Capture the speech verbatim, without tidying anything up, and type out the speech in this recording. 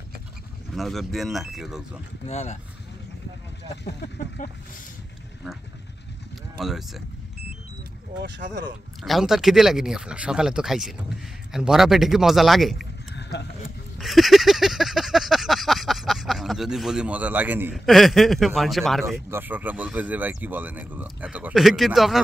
নজর দিয়েন না কেউ লোকজন। না না, মজা হয়েছে, অসাধারণ। এখন তার খিদে লাগেনি আপনার? সকালে তো খাইছেন, এখন ভরা পেটে কি মজা লাগে? এখন যদি বলি মজা লাগেনি, মানুষে মারবে, দর্শকরা বলবে যে ভাই কি বলেন এগুলো, এত কষ্ট। কিন্তু আপনার।